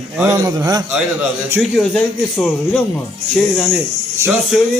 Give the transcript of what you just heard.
Onu anladım ha. Aynen abi. Çünkü özellikle sordu biliyor musun? Şey hani şimdi söyleyeyim.